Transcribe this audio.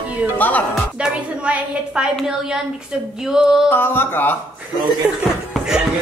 You. Talaga? The reason why I hit 5 million because of you. Talaga?